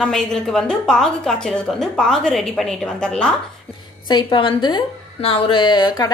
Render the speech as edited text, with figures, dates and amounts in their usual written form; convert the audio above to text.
நம்ம இதுக்கு வந்து பாகு காய்ச்சறதுக்கு வந்து பாகு ரெடி பண்ணிட்டு வந்துடலாம். ஸோ இப்போ வந்து நான் ஒரு